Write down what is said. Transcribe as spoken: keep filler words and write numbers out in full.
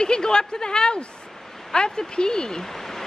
We can go up to the house. I have to pee.